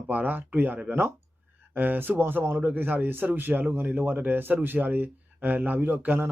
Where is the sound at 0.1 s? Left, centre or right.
Right.